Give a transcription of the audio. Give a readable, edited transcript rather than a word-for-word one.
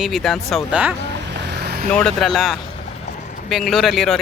ವಿಧಾನಸೌಧ ನೋಡಿದ್ರಲ್ಲ, ಬೆಂಗಳೂರಲ್ಲಿರೋರು.